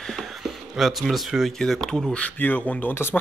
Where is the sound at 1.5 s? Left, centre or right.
Centre.